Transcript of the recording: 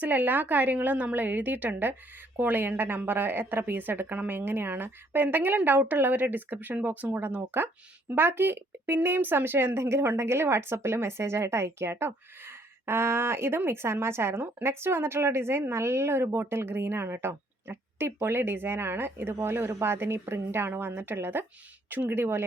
എല്ലാ കാര്യങ്ങളും നമ്മൾ എഴുതിയിട്ടുണ്ട്. കോൾ ചെയ്യേണ്ട നമ്പർ, എത്ര പീസ് എടുക്കണം, എങ്ങനെയാണ്. അപ്പോൾ എന്തെങ്കിലും ഡൗട്ടുള്ളവർ ഡിസ്ക്രിപ്ഷൻ ബോക്സും കൂടെ നോക്കുക. ബാക്കി പിന്നെയും സംശയം എന്തെങ്കിലും ഉണ്ടെങ്കിൽ വാട്സപ്പിൽ മെസ്സേജായിട്ട് അയക്കുക കേട്ടോ. ഇതും mix and match ആയിരുന്നു. നെക്സ്റ്റ് വന്നിട്ടുള്ള ഡിസൈൻ നല്ലൊരു ബോട്ടിൽ ഗ്രീൻ ആണ് കേട്ടോ. അടിപൊളി ഡിസൈനാണ്. ഇതുപോലെ ഒരു ബാതിനി പ്രിന്റാണ് വന്നിട്ടുള്ളത്. ചുങ്കിടി പോലെ.